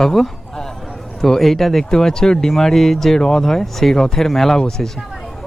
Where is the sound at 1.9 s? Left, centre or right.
Centre.